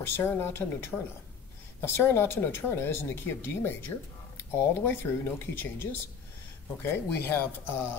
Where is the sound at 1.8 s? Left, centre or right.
Left.